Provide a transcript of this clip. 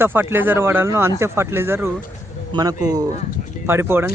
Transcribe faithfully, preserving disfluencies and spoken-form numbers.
Fertiliser వాడాలనో అంతే fertiliser మనకు పడిపోవడం.